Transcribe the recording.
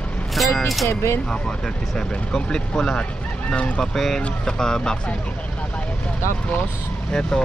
37? Opo, 37. Complete po lahat ng papel tsaka vaccine po. Tapos? Ito.